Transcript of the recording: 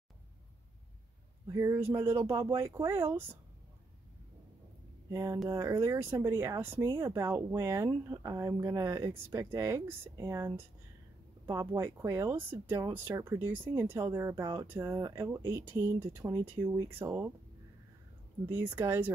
Well, here's my little bobwhite quails. And earlier somebody asked me about when I'm gonna expect eggs, and bobwhite quails don't start producing until they're about 18 to 22 weeks old. These guys are